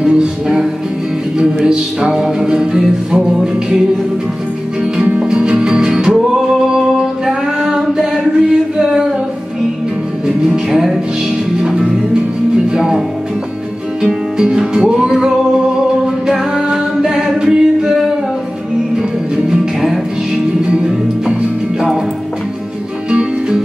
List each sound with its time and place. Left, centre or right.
0.0 s music: centre
1.7 s music: centre
4.9 s music: right
10.2 s music: centre
12.6 s music: centre
14.0 s music: centre
16.3 s a capella: centre
17.4 s singing: centre
19.3 s music: centre
21.7 s music: centre
23.0 s music: centre